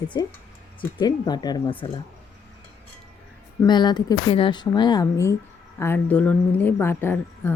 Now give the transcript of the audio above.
এসেছে chicken butter মশলা। মেলা থেকে ফেরার সময় আমি আর দোলন মিলে বাটার।